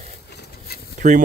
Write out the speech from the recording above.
Three